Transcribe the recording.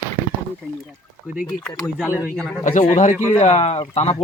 ওই জালের ওইখানে। আচ্ছা, ওধারে কি টানা?